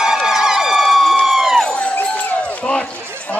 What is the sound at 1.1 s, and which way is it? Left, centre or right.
Run, centre.